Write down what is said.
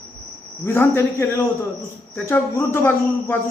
विधान त्यांनी केलेलं होतं. त्याच्या विरुद्ध बाजू.